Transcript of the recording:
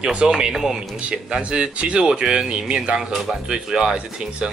有时候没那么明显，但是其实我觉得你面当合板最主要还是听声。